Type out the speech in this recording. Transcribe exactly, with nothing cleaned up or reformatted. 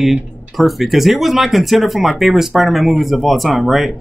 Perfect. Because here was my contender for my favorite Spider-Man movies of all time, right?